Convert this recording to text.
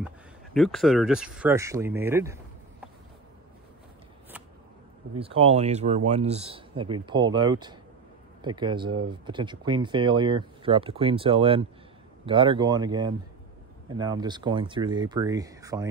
Nukes that are just freshly mated. These colonies were ones that we'd pulled out because of potential queen failure, dropped a queen cell in, got her going again, and now I'm just going through the apiary,